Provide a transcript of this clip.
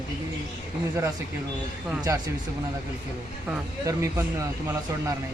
की तुम्ही जर असं केलो, 420 गुन्हा दाखल केलो तर मी पण तुम्हाला सोडणार नाही.